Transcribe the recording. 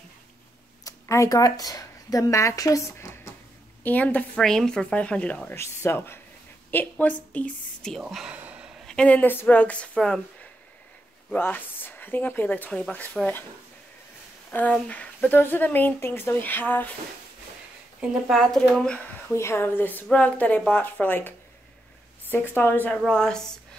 I got the mattress and the frame for $500. So it was a steal. And then this rug's from Ross. I think I paid like 20 bucks for it. But those are the main things that we have in the bathroom. We have this rug that I bought for like $6 at Ross.